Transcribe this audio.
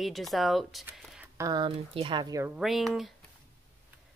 Pages out. You have your ring.